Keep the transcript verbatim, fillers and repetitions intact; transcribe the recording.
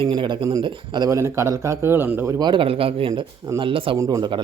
ഇങ്ങനെ കിടക്കുന്നുണ്ട്. അതേപോലെ തന്നെ കടൽക്കാക്കകളുണ്ട്, ഒരുപാട് കടൽക്കാക്കയുണ്ട്. നല്ല സൗണ്ടും ഉണ്ട് കടൽ.